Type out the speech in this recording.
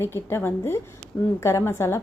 கிட்ட வந்து கரம் மசாலா.